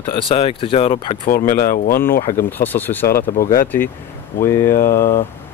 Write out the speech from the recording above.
سائق تجارب حق فورمولا 1 وحق متخصص في سيارات بوغاتي. و.